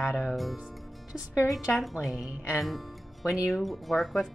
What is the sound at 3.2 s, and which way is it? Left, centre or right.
Speech, left.